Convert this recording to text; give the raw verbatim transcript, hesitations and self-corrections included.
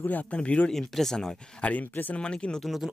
করে আপনার ভিডিওর ইমপ্রেশন হয়। আর ইমপ্রেশন মানে কি, নতুন নতুন।